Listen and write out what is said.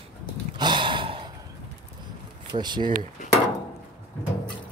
Fresh air.